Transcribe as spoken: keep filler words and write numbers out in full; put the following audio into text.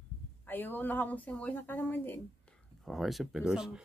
Aí eu, nós almoçamos hoje na casa da mãe dele. Olha, seu Pedro, hoje.